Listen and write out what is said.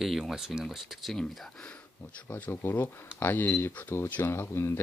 이용할 수 있는 것이 특징입니다. 추가적으로 IAF도 지원을 하고 있는데.